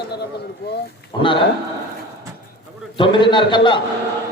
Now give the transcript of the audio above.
ఉన్నారా? 9:30 కల్లా.